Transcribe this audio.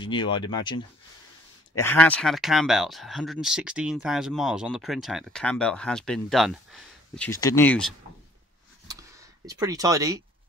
New, I'd imagine. It has had a cambelt, 116,000 miles on the printout. The cambelt has been done, which is good news. It's pretty tidy.